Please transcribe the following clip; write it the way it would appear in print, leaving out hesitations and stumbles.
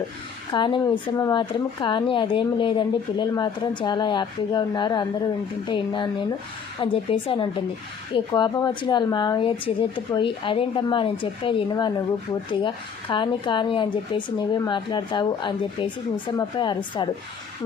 కానీ మిస్సమ్మ మాత్రం కానీ అదేమి లేదండి, పిల్లలు మాత్రం చాలా హ్యాపీగా ఉన్నారు, అందరూ వింటుంటే విన్నాను నేను అని చెప్పేసి అని అంటుంది. ఈ కోపం వచ్చిన వాళ్ళ మామయ్య చిర్రెత్తిపోయి, అదేంటమ్మా నేను చెప్పేది వినవా నువ్వు పూర్తిగా, కానీ కానీ అని చెప్పేసి నువ్వే మాట్లాడతావు అని చెప్పేసి మిస్సమ్మపై అరుస్తాడు.